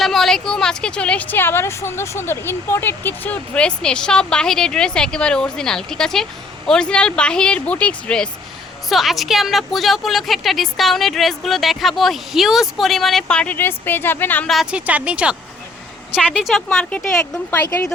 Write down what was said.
আসসালামু আলাইকুম। আজকে চলে এসেছি আবারও সুন্দর সুন্দর ইম্পোর্টেড কিছু ড্রেস নিয়ে। সব বাহিরের ড্রেস, একেবারে অরিজিনাল, ঠিক আছে, অরিজিনাল বাহিরের boutiques dress. So আজকে আমরা পূজা উপলক্ষে একটা ডিসকাউন্টের ড্রেসগুলো দেখাবো। হিউজ পরিমাণে পার্টি ড্রেস পেয়ে যাবেন। আমরা আছি চাঁদনি চক মার্কেটে, একদম পাইকারি।